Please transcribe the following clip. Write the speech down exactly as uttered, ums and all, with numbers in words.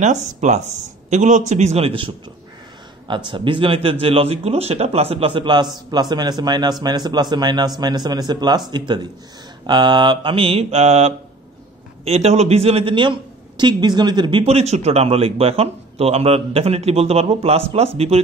Plus, এগুলো হচ্ছে বীজগণিতের সূত্র। আচ্ছা, বীজগণিতের যে লজিকগুলো সেটা প্লাসে প্লাসে প্লাস, প্লাসে মাইনাসে মাইনাস, মাইনাসে প্লাসে মাইনাস, মাইনাসে মাইনাসে প্লাস ইত্যাদি। আমি এটা হলো বীজগণিতের নিয়ম। ঠিক বীজগণিতের বিপরীত সূত্রটা আমরা লিখবো এখন। তো আমরা ডেফিনেটলি বলতে পারবো প্লাস প্লাস বিপরীত।